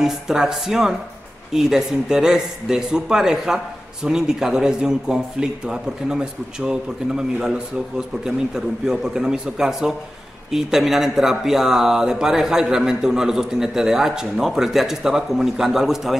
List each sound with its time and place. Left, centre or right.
0.0 s speech: centre